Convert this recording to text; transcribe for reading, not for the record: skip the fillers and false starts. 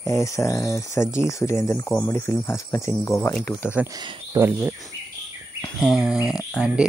Saji Surendran comedy film Husbands in Goa in 2012 and.